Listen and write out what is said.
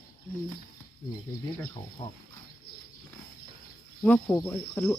อืม นี่คือมีแต่เขาคอก งัวผูบ่คันลู